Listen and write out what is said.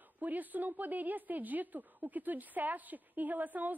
Por isso, tu não poderias ter dito o que tu disseste em relação aos